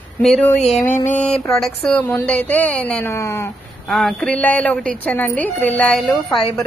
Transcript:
మీరు ఏమేమి ప్రొడక్ట్స్ ముందైతే నేను క్రిల్ ఆయిల్ ఒకటి ఇచ్చానండి. Krill oil, fibre.